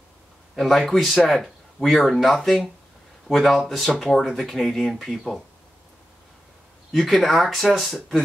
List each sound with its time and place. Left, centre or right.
0.6 s speech: centre
6.9 s speech: centre